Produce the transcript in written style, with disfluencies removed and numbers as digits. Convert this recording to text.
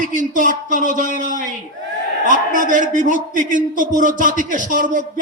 কিন্তু আটকানো যায় নাই। আপনাদের বিভক্তি কিন্তু পুরো জাতিকে সর্বগ্রাসী।